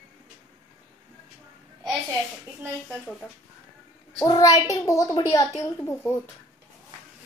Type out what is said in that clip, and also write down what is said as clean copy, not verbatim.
ऐसे ऐसे इतना इतना छोटा। और राइटिंग बहुत बढ़िया आती है उनकी, बहुत।